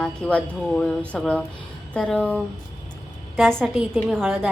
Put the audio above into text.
किंवा धूळ सगळं. तर त्यासाठी इथे मी हळद.